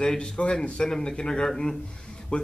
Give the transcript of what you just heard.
Just go ahead and send them to kindergarten with.